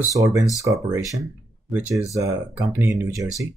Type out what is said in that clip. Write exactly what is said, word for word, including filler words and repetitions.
Sorbens Corporation, which is a company in New Jersey.